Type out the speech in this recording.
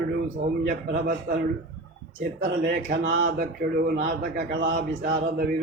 సౌమ్య ప్రవర్తనుడు, చిత్రలేఖనాదక్షుడు, నాటక కళా విశారద.